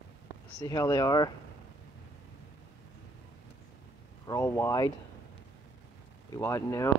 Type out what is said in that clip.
See how they are? They're all wide. They widen out.